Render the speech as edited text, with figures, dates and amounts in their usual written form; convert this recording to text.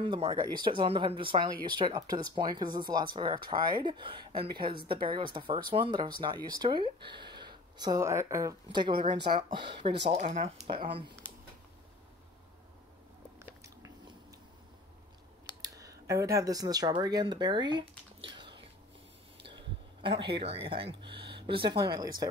The more I got used to it. So I don't know if I'm just finally used to it up to this point, because this is the last flavor I've tried, and because the berry was the first one that I was not used to it. So I take it with a grain of salt, I don't know. But I would have this in the strawberry again. The berry, I don't hate or anything, but it's definitely my least favorite.